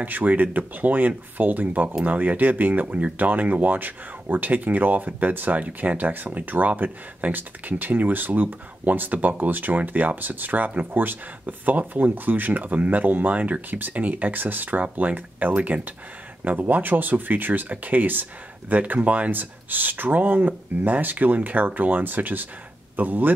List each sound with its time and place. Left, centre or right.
0.0 s speech: right